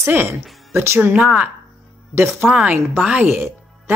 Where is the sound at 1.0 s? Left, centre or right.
Centre.